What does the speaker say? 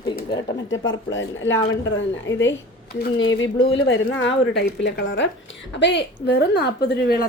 Pink കേട്ടോ, മറ്റേ purple തന്നെ, ലാവൻഡർ തന്നെ. ഇതേ നേവി ബ്ലൂവിൽ വരുന്ന ആ ഒരു ടൈപ്പിലെ കളറ്. അപ്പോൾ വെറും 40 രൂപയുള്ള.